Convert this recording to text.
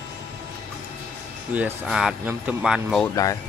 វាស្អាតខ្ញុំទើបបានម៉ូតដែរ។